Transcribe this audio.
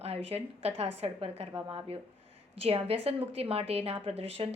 આયોજન કથા સ્થળ પર કરવામાં આવ્યું, જ્યાં વ્યસન મુક્તિ માટેના પ્રદર્શન.